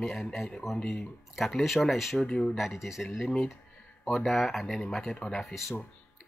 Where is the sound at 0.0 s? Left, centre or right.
Centre.